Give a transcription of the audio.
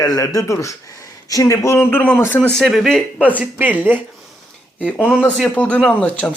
Yerlerde durur. Şimdi bunun durmamasının sebebi basit, belli. Onun nasıl yapıldığını anlatacağım.